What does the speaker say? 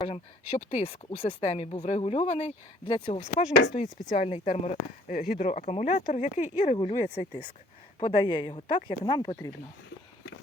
Щоб тиск у системі був регульований, для цього в скважині стоїть спеціальний термогідроакумулятор, який і регулює цей тиск. Подає його так, як нам потрібно.